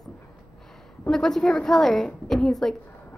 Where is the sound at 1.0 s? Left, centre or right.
Centre.